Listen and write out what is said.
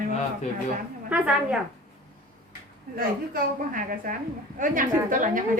เออถืออยู่ 53เดียว ได้คือเก่าบ่หากะสามเอออยากถือตัวหลังอยาก